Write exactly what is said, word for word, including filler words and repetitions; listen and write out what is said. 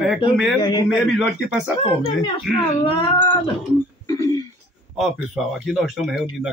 É comer, comer é melhor do que passar fome, né? Minha salada. Ó, pessoal, aqui nós estamos reunidos.